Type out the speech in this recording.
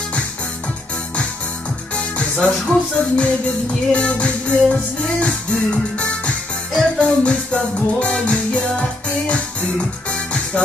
Зажгутся в небе две звезды. Это мы с тобою, я и ты.